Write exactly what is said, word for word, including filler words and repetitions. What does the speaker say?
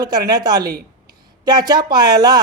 करण्यात आले. त्याच्या पायाला.